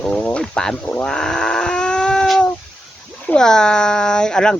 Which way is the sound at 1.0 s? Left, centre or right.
Centre.